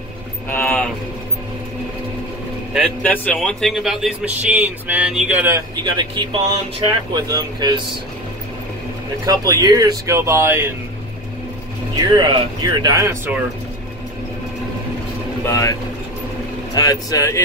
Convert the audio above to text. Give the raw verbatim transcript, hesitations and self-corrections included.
Uh, that, that's the one thing about these machines, man. You gotta you gotta keep on track with them, 'cause a couple years go by and you're a you're a dinosaur. But uh, it's uh, it.